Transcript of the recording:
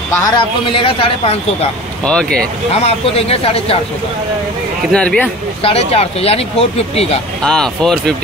बाहर आपको मिलेगा 550 का। ओके। हम आपको देंगे 450 का। कितना रुपया? 450, यानी 450 का। हाँ, 450।